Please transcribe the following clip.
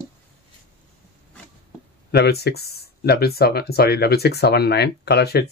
6677, sorry, 6679. Colour shade.